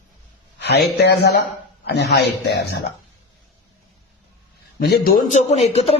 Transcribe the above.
हा एक तयार झाला आणि हा एक तयार झाला. म्हणजे दोन चौकोन एकत्र.